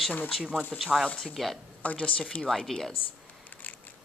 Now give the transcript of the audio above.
That you want the child to get are just a few ideas.